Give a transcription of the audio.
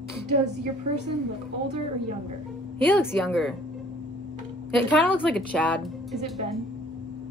Does your person look older or younger? He looks younger. It kind of looks like a Chad. Is it Ben?